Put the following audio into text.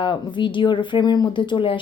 ভিডিওর ফ্রেমের মধ্যে চলে।